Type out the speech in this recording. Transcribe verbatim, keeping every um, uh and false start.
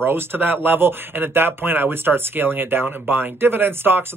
Grows to that level. And at that point, I would start scaling it down and buying dividend stocks.